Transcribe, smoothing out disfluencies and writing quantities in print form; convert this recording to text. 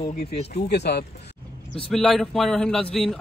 होगी फेज़ 2 के साथ। बिस्मिल्लाहिर्रहमानिर्रहीम नाज़रीन,